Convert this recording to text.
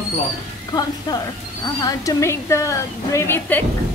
Corn flour. To make the gravy thick.